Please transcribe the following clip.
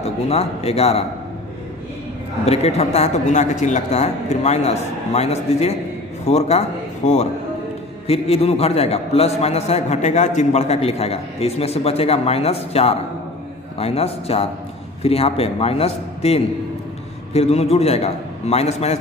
तो गुना 11, ब्रैकेट हटता है तो गुना के चिन्ह लगता है, फिर माइनस माइनस दीजिए 4 का 4, फिर ये दोनों घट जाएगा, प्लस माइनस है घटेगा, चिन्ह बढ़ा के लिखाएगा, तो इसमें से बचेगा -4 -4, फिर यहाँ पे -3, फिर दोनों जुड़ जाएगा, माइनस माइनस।